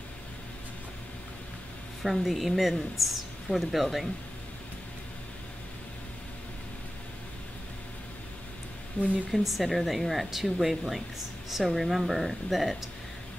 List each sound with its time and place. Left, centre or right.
2.0 s speech: centre
9.0 s speech: left
9.3 s speech: centre